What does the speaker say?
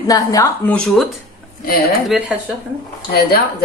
عندنا هنا موجود. قدمي الحاجة. هذا.